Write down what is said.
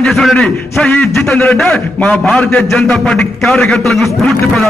చేసినటువంటి షహీద్ జితేందర్ రెడ్డి మా భారతీయ జనతా పార్టీ కార్యకర్తలకు స్ఫూర్తి.